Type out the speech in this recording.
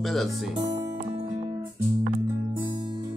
Pedacinho.